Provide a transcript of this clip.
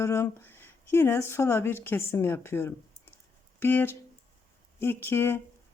Yine sola bir kesim yapıyorum. 1 2.